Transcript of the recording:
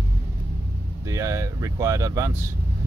the required advance.